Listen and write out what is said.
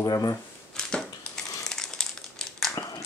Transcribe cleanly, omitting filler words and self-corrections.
Programmer.